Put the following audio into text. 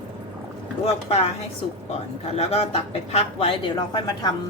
ลวกปลาให้สุกก่อนค่ะ แล้วก็ตักไปพักไว้ เดี๋ยวเราค่อยมาทำ